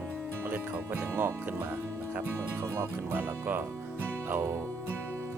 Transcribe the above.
เมล็ดเขาก็จะงอกขึ้นมานะครับ เมื่อเขางอกขึ้นมาเราก็เอา